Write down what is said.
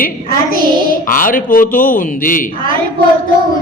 అది ఆరిపోతూ ఉంది. ఆరిపోతూ.